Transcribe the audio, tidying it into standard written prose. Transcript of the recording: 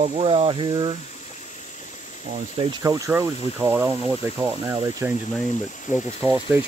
We're out here on Stagecoach Road, as we call it. I don't know what they call it now. They changed the name, but locals call it.